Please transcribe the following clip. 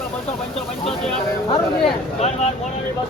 200 575 બાર બાર.